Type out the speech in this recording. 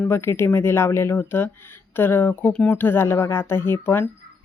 बकेटीमध्ये लावलेलं होतं, तर खूप मोठं झालं बघा आता हे पण.